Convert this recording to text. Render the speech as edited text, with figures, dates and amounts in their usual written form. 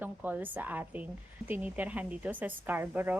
Tungkol sa ating tinitirhan dito sa Scarborough.